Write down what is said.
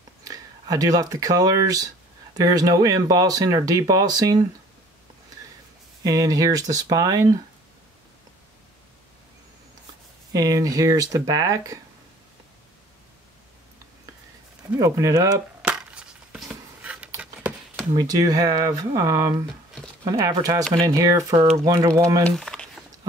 I do like the colors. There is no embossing or debossing. And here's the spine. And here's the back. Let me open it up. And we do have an advertisement in here for Wonder Woman.